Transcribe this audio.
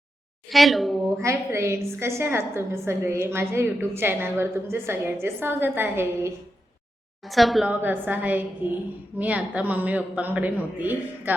Hello, hi friends, कसे आहात तुम्ही सगळे? माझ्या यूट्यूब चॅनलवर तुमचे सगळ्यांचे स्वागत आहे. आजचा ब्लॉग असा आहे की मी आता मम्मी पप्पांकडे नव्हती.